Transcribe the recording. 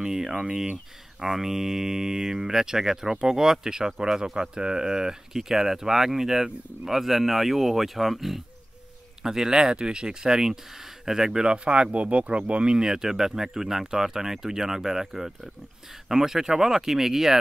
ami recsegett, ropogott, és akkor azokat ki kellett vágni, de az lenne a jó, hogyha azért lehetőség szerint ezekből a fákból, bokrokból minél többet meg tudnánk tartani, hogy tudjanak beleköltözni. Na most, hogyha valaki még ilyen